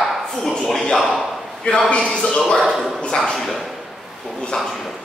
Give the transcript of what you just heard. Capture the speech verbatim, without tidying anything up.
附着力要好，因为它毕竟是额外涂布上去的，涂布上去的。